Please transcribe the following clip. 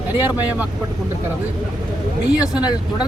தனியார் மயமாக்கப்பட்டுக் கொண்டிருக்கிறது. BSNL.